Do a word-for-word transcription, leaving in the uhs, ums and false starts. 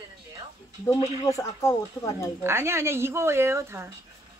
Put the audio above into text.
너무 익어서 아까워. 어떡하냐 이거. 아니야, 아니야, 이거예요 다.